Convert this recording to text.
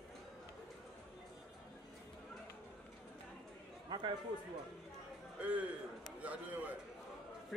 Maka post wa. Hey, you are doing well.